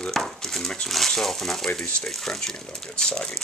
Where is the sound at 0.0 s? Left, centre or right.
Centre.